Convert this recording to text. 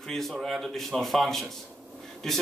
Increase or add additional functions. This